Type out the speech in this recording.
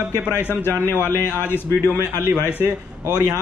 सबके प्राइस हम जानने वाले हैं आज इस वीडियो में अली भाई से। और यहाँ।